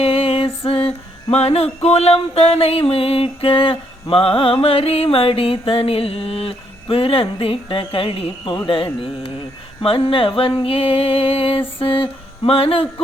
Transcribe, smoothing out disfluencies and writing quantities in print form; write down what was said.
இயேசு மனுக்குலம் தனை மீட்க மாமரி மடிதனில் பிறந்திட்ட களிப்புடனே. மன்னவன் இயேசு மனு.